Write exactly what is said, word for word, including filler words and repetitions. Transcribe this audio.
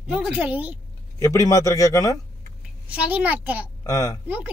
மூக்கு சளி. எப்படி மாத்திரை கேட்கணும்? சளி மாத்திரை. ஆ. மூக்கு.